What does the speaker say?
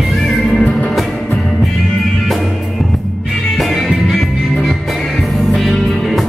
(no speech)